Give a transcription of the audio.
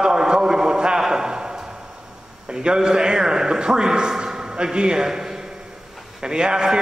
Already told him what's happened. And he goes to Aaron, the priest, again, and he asks